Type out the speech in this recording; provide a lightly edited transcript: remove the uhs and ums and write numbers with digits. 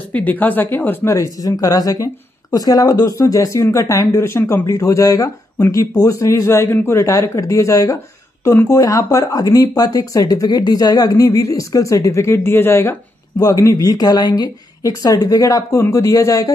दिखा सकें और उसमें रजिस्ट्रेशन करा सकें। उसके अलावा दोस्तों जैसे ही उनका time duration complete हो जाएगा, उनकी पोस्ट रिलीज हो जाएगी, उनको रिटायर कर दिया जाएगा, तो उनको यहाँ पर अग्निपथ एक सर्टिफिकेट दिया जाएगा, अग्निवीर स्किल सर्टिफिकेट दिया जाएगा, वो अग्निवीर कहलाएंगे। एक सर्टिफिकेट आपको उनको दिया जाएगा।